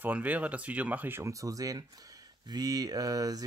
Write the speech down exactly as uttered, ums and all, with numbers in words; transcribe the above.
Worden wäre. Das Video mache ich, um zu sehen, wie äh, sich